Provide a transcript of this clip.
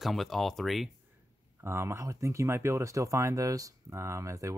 Come with all three. I would think you might be able to still find those, as they